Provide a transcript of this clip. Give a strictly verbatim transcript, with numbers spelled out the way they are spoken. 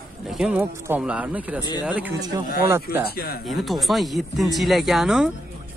Lekin bu tomlarni, kraskalari ko'chgan holatda. Endi to'qson yettinchi yil ekanu.